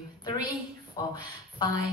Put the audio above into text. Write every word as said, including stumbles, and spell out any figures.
Three, four, five.